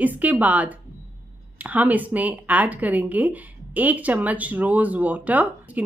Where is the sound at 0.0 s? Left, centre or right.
Right.